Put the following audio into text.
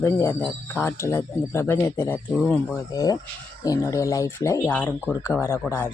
அந்த காற்றில், அந்த பிரபஞ்சத்தில் தூவும்போது என்னுடைய லைஃப்பில் யாரும் குறுக்க வரக்கூடாது.